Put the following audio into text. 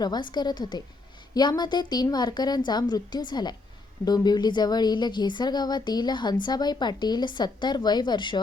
प्रवास करत होते. यामध्ये 3 वारकऱ्यांचा मृत्यू झालाय. डोंबिवलीजवळील घेसर गावातील हंसाबाई पाटील 70 वय वर्ष.